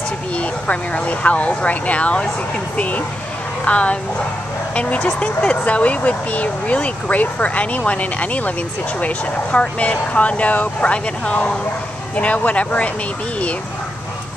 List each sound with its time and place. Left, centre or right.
0.4 s speech: left
3.6 s speech: left